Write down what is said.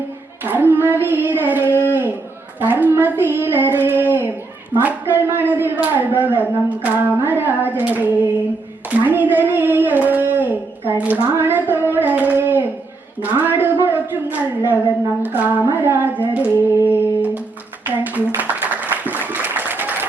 கர்ம வீரரே, தர்மசீலரே, மக்கள் மனதில் வாழ்பவர் நம் காமராஜரே. மனிதநேயரே, கனிவான தோழரே, நாடு போற்றும் நல்லவர் நம் காமராஜரே. Thank you.